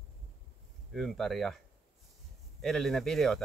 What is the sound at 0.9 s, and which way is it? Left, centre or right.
Speech, centre.